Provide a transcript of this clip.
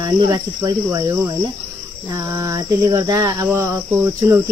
निर्वाचित पनि भयो होइन। त्यसले गर्दा अबको चुनौती।